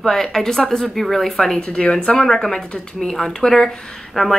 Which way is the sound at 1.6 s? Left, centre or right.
Left.